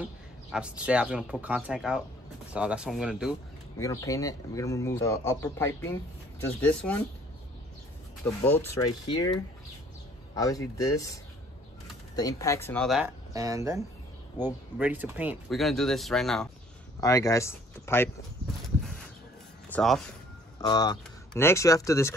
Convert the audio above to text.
I said I was gonna put contact out, so that's what I'm gonna do. We're gonna paint it. We're gonna remove the upper piping, just this one, the bolts right here, obviously this, the impacts and all that, and then we're ready to paint. We're gonna do this right now. All right guys, the pipe, it's off. Next you have to